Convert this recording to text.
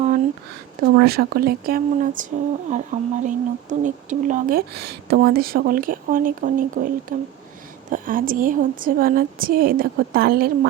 তোমরা সকলে কেমন আছো? আর আমার এই নতুন একটি ব্লগে তোমাদের সকলকে অনেক অনেক welcome. তো আজকে হচ্ছে বানাচ্ছি এই দেখো তালের।